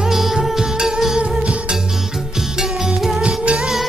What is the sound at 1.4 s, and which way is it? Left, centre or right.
Music, right.